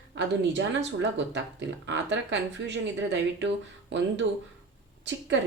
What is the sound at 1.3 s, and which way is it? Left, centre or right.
A woman's voice, right.